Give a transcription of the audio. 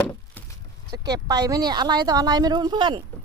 จะเก็บไปไหมเนี่ย อะไรต่ออะไรไม่รู้เพื่อน